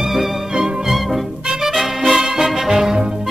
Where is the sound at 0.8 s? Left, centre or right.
Centre.